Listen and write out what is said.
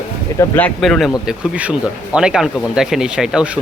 এটা ব্ল্যাক মেরুনের মধ্যে খুবই সুন্দর, অনেক আনকমন। দেখেন এই শাড়িটাও সুন্দর।